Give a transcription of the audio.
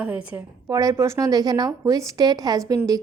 হয়েছে। পরের প্রশ্ন দেখে নাও, Which state has been